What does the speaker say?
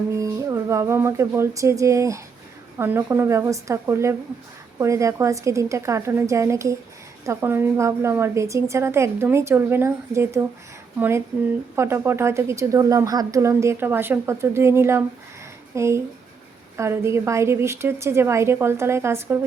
ওর বাবা আমাকে বলছে যে অন্য কোনো ব্যবস্থা করে দেখো আজকে দিনটা কাটানো যায় নাকি। তখন আমি ভাবলাম আর বেচিং ছাড়া তো একদমই চলবে না, যেহেতু মনে ফটাফট হয়তো কিছু ধরলাম, হাত ধুলাম, দিয়ে একটা বাসনপত্র ধুয়ে নিলাম। এই আর ওদিকে বাইরে বৃষ্টি হচ্ছে, যে বাইরে কলতলায় কাজ করবো।